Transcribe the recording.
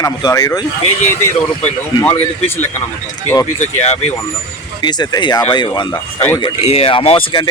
అమ్ముతున్నారు ఈరోజు? కేజీ అయితే 20 రూపాయలు. మామూలుగా అయితే పీసు లెక్కన అమ్ముతాం. పీస్ వచ్చి 50, 100. పీస్ అయితే 50, 100. ఓకే. ఈ అమావాస్య కంటే.